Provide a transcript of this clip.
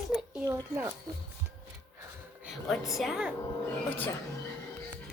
І одна. Оця.